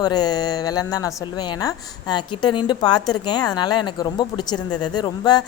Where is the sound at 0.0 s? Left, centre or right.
Centre.